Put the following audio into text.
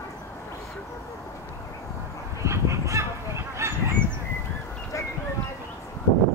(no speech)